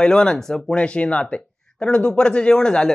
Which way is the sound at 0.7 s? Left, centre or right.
Left.